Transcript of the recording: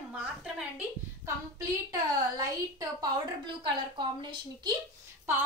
మాత్రమే అండి. Complete light powder blue colour combination కి.